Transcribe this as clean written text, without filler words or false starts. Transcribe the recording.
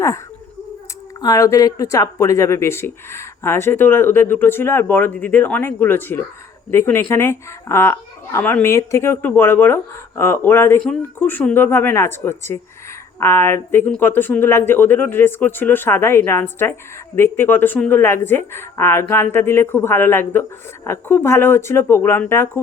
না, আর ওদের একটু চাপ পড়ে যাবে বেশি। আর সেহেতু ওদের দুটো ছিল, আর বড় দিদিদের অনেকগুলো ছিল। দেখুন এখানে আমার মেয়ের থেকেও একটু বড় বড়, ওরা দেখুন খুব সুন্দরভাবে নাচ করছে। আর দেখুন কত সুন্দর লাগছে, ওদেরও ড্রেস কোড ছিল সাদা এই ডান্সটায়, দেখতে কত সুন্দর লাগছে। আর গানটা দিলে খুব ভালো লাগতো, আর খুব ভালো হচ্ছিলো প্রোগ্রামটা, খুব।